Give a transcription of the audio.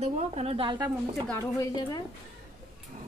দেবো, কেন ডালটা মনে হচ্ছে গাঢ় হয়ে যাবে।